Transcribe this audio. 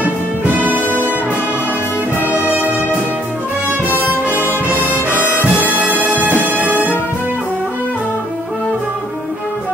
(no speech)